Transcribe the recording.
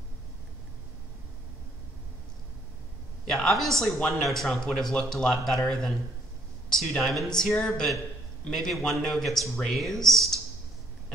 Yeah, obviously one no trump would have looked a lot better than two diamonds here, but maybe one no gets raised.